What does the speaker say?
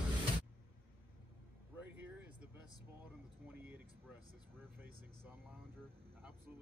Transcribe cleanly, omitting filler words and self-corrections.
Right here is the best spot on the 28 Express, this rear-facing sun lounger. Absolutely.